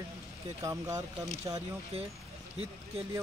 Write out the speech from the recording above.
के कामगार कर्मचारियों के हित के लिए।